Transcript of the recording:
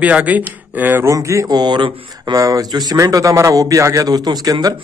भी आ गई रूम की, और जो सीमेंट होता है हमारा वो भी आ गया दोस्तों उसके अंदर।